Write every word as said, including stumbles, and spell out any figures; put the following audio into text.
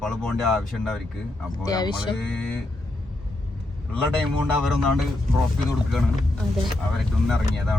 നേപ്പാൾ പോകേണ്ട ആവശ്യമുണ്ട് അവർക്ക്. അപ്പൊ നമ്മള് ഉള്ള ടൈം കൊണ്ട് അവരൊന്നാണ്ട് ഡ്രോപ്പ് ചെയ്ത് കൊടുക്കുകയാണ്. അതെ. അവരൊക്കെ ഒന്ന് ഇറങ്ങിയതാണ്.